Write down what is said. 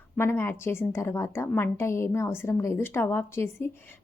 మనం యాడ్ చేసిన తర్వాత మంట ఏమీ అవసరం లేదు. స్టవ్ ఆఫ్ చేసి.